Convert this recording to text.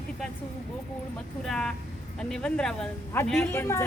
પાછું ગોકુળ, મથુરા અને વૃંદાવન. આ દિલ્હીમાં.